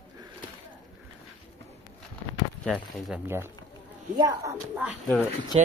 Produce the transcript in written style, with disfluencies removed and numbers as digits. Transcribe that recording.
Gel teyzem gel. Ya Allah. Dur iki.